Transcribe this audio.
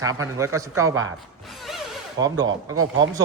3,199 บาท พร้อมดอกแล้วก็พร้อมส่ง